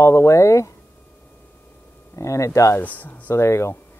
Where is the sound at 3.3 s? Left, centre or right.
Left.